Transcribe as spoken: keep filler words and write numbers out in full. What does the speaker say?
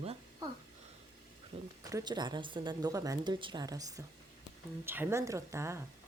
거야? 어. 그런, 그럴 줄 알았어. 난 너가 만들 줄 알았어. 음, 잘 만들었다.